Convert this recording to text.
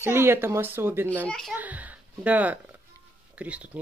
Летом особенно. Да, Крис тут не